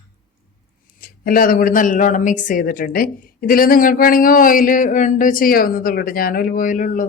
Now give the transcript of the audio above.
എല്ലാതും കൂടി നല്ലോണം മിക്സ് ചെയ്തിട്ടുണ്ട്. ഇതിൽ നിങ്ങൾക്ക് വേണമെങ്കിൽ ഓയിൽ കൊണ്ട് ചെയ്യാവുന്നതുള്ളൂ. ഞാൻ ഒലിവ് ഓയിലുള്ളത്.